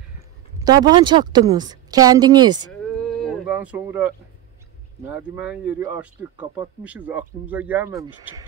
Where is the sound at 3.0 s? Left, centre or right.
Centre.